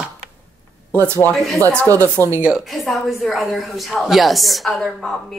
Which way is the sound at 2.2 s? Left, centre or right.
Left.